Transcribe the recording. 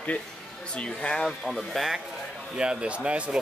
So you have on the back, you have this nice little